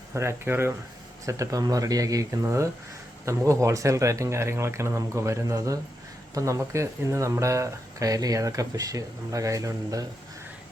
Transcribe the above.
ഒരു aquarium setup നമ്മൾ റെഡിയാക്കിയിരിക്കുന്നത്. നമുക്ക് ഹോൾസെയിൽ റേറ്റും കാര്യങ്ങളൊക്കെയാണ് നമുക്ക് വരുന്നത്. അപ്പം നമുക്ക് ഇന്ന് നമ്മുടെ കയ്യിൽ ഏതൊക്കെ ഫിഷ് നമ്മുടെ കയ്യിലുണ്ട്,